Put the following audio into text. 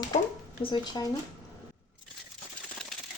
Звичайно.